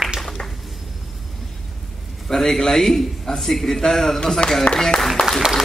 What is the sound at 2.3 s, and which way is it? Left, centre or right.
A man's voice, centre.